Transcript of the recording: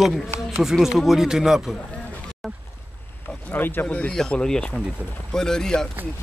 Domn, s-o fi rostogolit în apă. Aici a fost găsită pălăria și undițele. Pălăria.